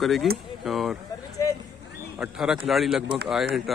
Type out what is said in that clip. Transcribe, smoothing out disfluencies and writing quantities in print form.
करेगी और 18 खिलाड़ी लगभग आए हैं।